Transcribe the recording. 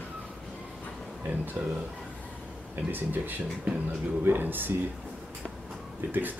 And this injection, and we will wait and see. It takes